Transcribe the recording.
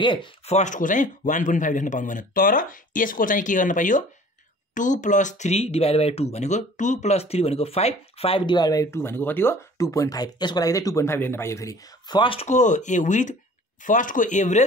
के फर्स्टको चाहिँ 1.5 लेख्न पाउनु भएन। तर यसको चाहिँ के गर्न पाइयो? 2 plus 3 divide by 2 भनेको 2 प्लस 3 भनेको 5, 5 डिभाइड बाई 2 भनेको कति हो? 2.5। यसको लागि चाहिँ 2.5 लेख्न पाइयो। फेरि फर्स्टको विथ फर्स्टको एभरेज।